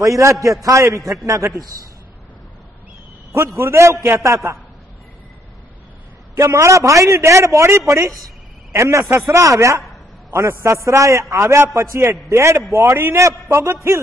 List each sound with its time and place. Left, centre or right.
0.0 s a man's voice: right
3.5 s a man's voice: right
6.3 s a man's voice: right